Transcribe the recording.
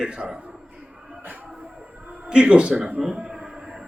খারাপ। কি করছেন আপনারা?